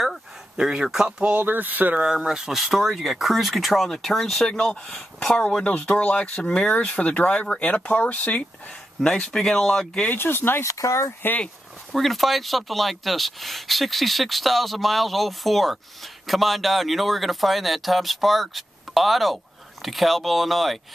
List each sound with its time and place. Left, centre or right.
0.6 s speech: centre
1.4 s speech: right
2.0 s speech: centre
5.7 s speech: left
9.0 s speech: centre
10.1 s speech: left
10.6 s speech: left
11.9 s speech: centre